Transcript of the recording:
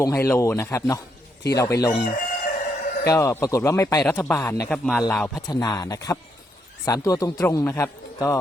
วงไฮโลนะครับเนาะที่เราไปลง ก็ปรากฏว่าไม่ไปรัฐบาลนะครับ มาลาวพัฒนานะครับ สามตัวตรงๆนะครับ ก็